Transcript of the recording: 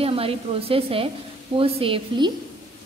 हमारी प्रोसेस है वो सेफली।